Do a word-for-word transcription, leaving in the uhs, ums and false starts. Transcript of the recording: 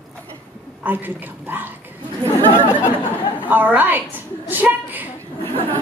I could come back. All right, check.